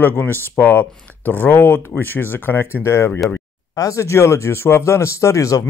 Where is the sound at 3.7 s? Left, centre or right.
Left.